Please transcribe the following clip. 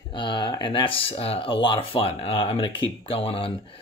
And that's a lot of fun. I'm going to keep going on.